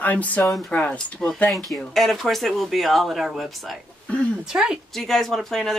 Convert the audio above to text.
I'm so impressed. Well, thank you. And of course, it will be all at our website. That's right. Do you guys want to play another?